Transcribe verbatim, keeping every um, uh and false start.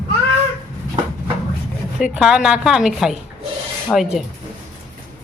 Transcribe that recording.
তুই খা না খা, আমি খাই। ওই যে।